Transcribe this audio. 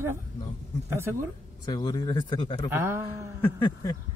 Rafa? No. ¿Estás seguro? Seguro ir a este largo. Ah.